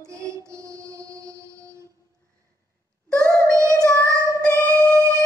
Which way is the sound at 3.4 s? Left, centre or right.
Right.